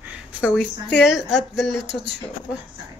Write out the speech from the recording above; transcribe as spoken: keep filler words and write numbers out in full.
So we fill up the little tube.